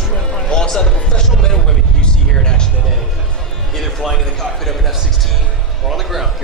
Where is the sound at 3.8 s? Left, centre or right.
Centre.